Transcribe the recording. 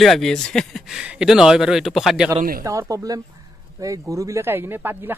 ভাবি আছে, এইটো নহয় বাৰু, এইটো প্ৰসাদ দিয়াৰ কাৰণে। ডাঙৰ প্ৰব্লেম, এই গৰুবিলাকে আহি কিনে পাতগিলা।